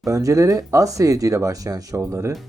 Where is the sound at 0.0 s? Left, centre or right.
Right.